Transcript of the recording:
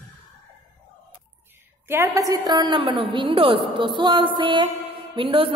ત્યાર પછી 3 નંબરનું વિન્ડોઝ, તો શું આવશે? વિન્ડોઝ.